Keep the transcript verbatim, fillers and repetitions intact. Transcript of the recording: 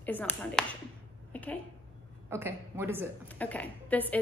Is not foundation, okay? Okay, what is it? Okay, this is.